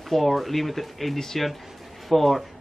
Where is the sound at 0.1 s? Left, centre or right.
Centre.